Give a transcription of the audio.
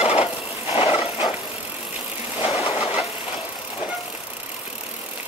(no speech)